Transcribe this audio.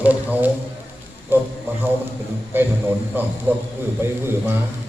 รถเฮา รถมันเฮามันเป๋นใก้ถนนเนาะ รถวื้อไปวื้อมา